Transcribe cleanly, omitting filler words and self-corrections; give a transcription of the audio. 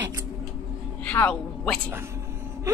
How wetty.